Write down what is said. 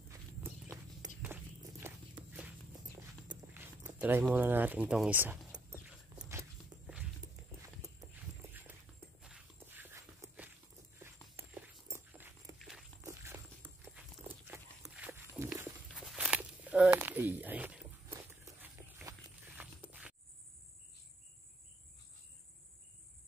Try muna natin tong isa. Ay, ay, ay.